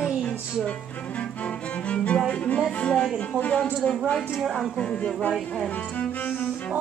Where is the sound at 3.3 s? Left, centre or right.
Left.